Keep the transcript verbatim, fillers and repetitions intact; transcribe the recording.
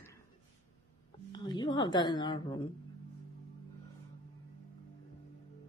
Oh, you have that in our room.